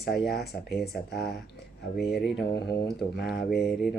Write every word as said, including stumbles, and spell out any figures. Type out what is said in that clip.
สยาสพเพสตาอเวริโนโหนตุมาเวริโน